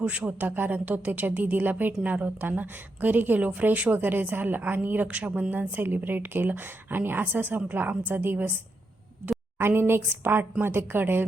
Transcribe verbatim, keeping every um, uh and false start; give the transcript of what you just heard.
खुश होता, कारण तो त्याच्या दीदीला भेटणार होता ना. घरी गेलो, फ्रेश वगैरे झालं आणि रक्षाबंधन सेलिब्रेट केलं आणि असा संपला आमचा दिवस. आणि नेक्स्ट पार्टमध्ये कळेल.